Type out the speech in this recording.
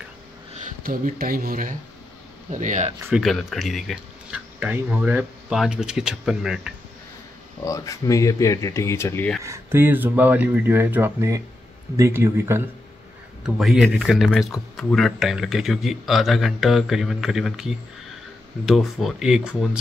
तो अभी टाइम हो रहा है, अरे यार फिर गलत घड़ी देख रहे, टाइम हो रहा है 5:56 और मेरी अभी एडिटिंग ही चल रही है। तो ये जुम्बा वाली वीडियो है जो आपने देख ली होगी कल, तो वही एडिट करने में इसको पूरा टाइम लग गया, क्योंकि आधा घंटा करीबन करीबन की दो फ़ोन, एक फ़ोन।